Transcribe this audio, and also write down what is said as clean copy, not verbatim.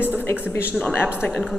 Of exhibition on abstract and